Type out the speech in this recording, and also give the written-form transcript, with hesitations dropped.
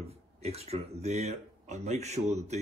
Extra there. I make sure that